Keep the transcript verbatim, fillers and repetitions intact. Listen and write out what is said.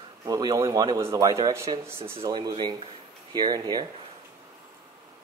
What we only wanted was the Y direction, since it's only moving here and here.